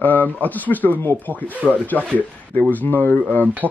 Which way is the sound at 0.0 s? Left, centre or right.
Left.